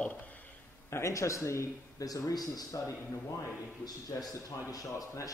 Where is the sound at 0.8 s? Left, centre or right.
Left.